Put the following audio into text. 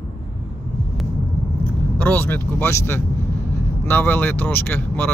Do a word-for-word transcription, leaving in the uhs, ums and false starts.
Розмітку, бачите, навели трошки.